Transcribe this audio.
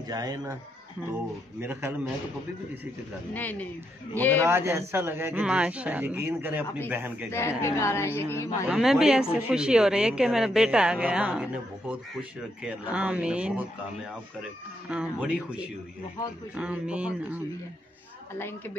जाए ना तो मेरा ख्याल है मैं तो कभी भी किसी के घर नहीं। नहीं। मगर आज ऐसा लगा कि माशाअल्लाह। यकीन करें अपनी बहन के घर। बहन के घर आए, यकीन मानिए। हमें भी ऐसे खुशी हो रही है कि मेरा बेटा आ गया। अल्लाह पाक इन्हें बहुत खुश रखे, अल्लाह पाक इन्हें आमीन। बहुत कामयाब करे। बड़ी खुशी हुई है। बहुत खुशी हुई है, बहुत आमीन, खुशी हुई है। अल्लाह इनके।